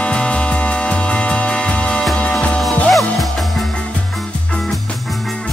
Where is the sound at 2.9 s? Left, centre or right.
Centre.